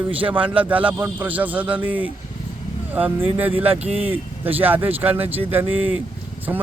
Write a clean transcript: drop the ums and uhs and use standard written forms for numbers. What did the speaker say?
विषय मांडला, त्याला पण प्रशासनाने निर्णय दिला की तसे आदेश काढण्याची त्यांनी.